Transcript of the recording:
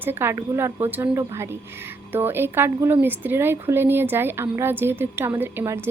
কাঠগুলো আর প্রচণ্ড ভারী। তো এই কাঠগুলো মিস্ত্রিরাই খুলে নিয়ে যায়। আমরা যেহেতু একটু আমাদের।